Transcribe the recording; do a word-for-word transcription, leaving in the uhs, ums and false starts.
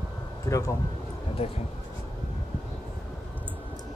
কীরকম দেখেন।